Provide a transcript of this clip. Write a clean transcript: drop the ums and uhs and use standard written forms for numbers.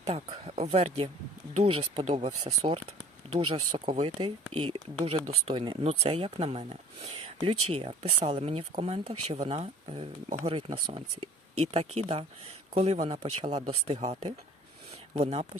Так, Верді дуже сподобався сорт, дуже соковитий і дуже достойний. Ну, це як на мене. Лючія писали мені в коментах, що вона горить на сонці. І таки, да, коли вона почала достигати, вона